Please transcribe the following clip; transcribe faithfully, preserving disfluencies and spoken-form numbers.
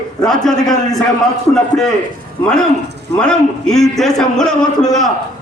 రాజ్యాధికార దిశగా మార్చుకున్నప్పుడే మనం మనం ఈ దేశ మూలవాసులుగా.